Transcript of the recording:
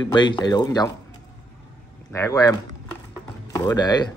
USB đầy đủ không trọng. Thẻ của em bữa để.